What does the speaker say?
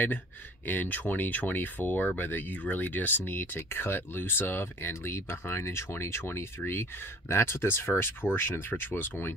In 2024, but that you really just need to cut loose of and leave behind in 2023. That's what this first portion of the ritual is going